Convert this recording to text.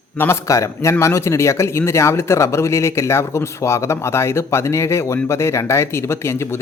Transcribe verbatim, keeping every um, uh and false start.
നമസ്കാരം, ഞാൻ മനോജ് നെടിയാക്കൽ. ഇന്ന് രാവിലത്തെ റബ്ബർ വിലയിലേക്ക് എല്ലാവർക്കും സ്വാഗതം. അതായത് പതിനേഴ് ഒൻപത് രണ്ടായിരത്തി ഇരുപത്തിയഞ്ച്.